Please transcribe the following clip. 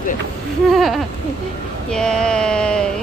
Yay!